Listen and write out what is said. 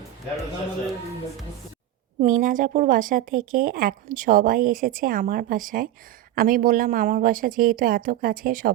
মিনাজাপুর বাসা থেকে এখন সবাই এসেছে আমার বাসায়। আমি বললাম আমার বাসা যেহেতু এত কাছে, সব।